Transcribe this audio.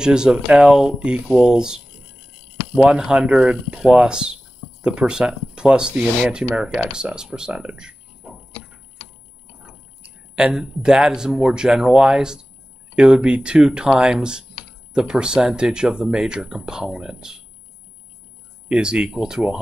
Of L equals 100 plus the percent plus the enantiomeric excess percentage. And that is more generalized. It would be 2 times the percentage of the major component is equal to